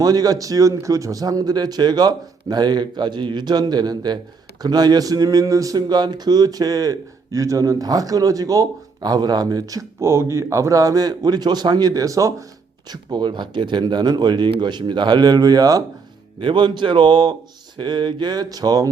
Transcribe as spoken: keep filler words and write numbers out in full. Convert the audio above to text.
어머니가 지은 그 조상들의 죄가 나에게까지 유전되는데, 그러나 예수님 믿는 순간 그 죄 유전은 다 끊어지고 아브라함의 축복이, 아브라함의 우리 조상이 돼서 축복을 받게 된다는 원리인 것입니다. 할렐루야. 네 번째로 세계 정.